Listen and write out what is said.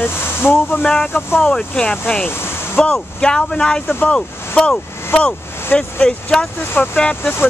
Move America Forward campaign. Vote. Galvanize the vote. Vote. Vote. This is justice for fam. This was